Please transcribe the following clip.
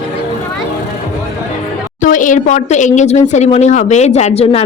তো এরপর তো এঙ্গেজমেন্ট সেরিমনি হবে, যার জন্য।